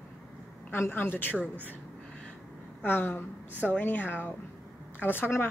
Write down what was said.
I'm the truth. So anyhow, I was talking about